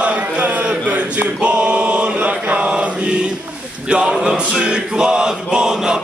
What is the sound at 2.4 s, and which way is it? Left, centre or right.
Mantra, right.